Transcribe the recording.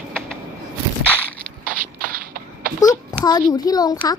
ปุ๊บพออยู่ที่โรงพัก